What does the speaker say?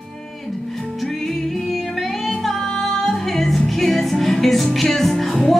Dreaming of his kiss, his kiss.